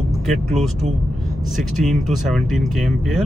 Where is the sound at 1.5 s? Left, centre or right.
Centre.